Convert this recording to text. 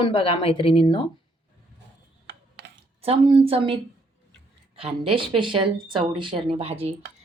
बघा मैत्रिणींनो, चमचमीत खानदेश स्पेशल चवळी शेरणी भाजी.